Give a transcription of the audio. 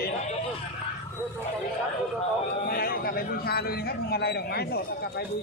พวงมาลัยกลับไปบูชาเลยนะครับพวงมาลัยดอกไม้สดกลับไปบู